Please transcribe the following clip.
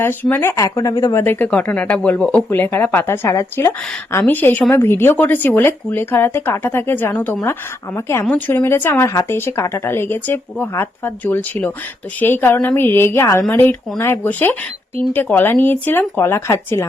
মানে এখন আমি তোমাদেরকে ঘটনাটা বলবো। ও কুলেখাড়া পাতা ছাড়াচ্ছিল, আমি সেই সময় ভিডিও করেছি বলে কুলেখাড়াতে কাটা থাকে জানো তোমরা, আমাকে এমন ছুঁড়ে মেরেছে, আমার হাতে এসে কাঁটাটা লেগেছে, পুরো হাত ফাত জ্বলছিল। তো সেই কারণে আমি রেগে আলমারির কোনায় বসে 3টে কলা নিয়েছিলাম, কলা খাচ্ছিলাম।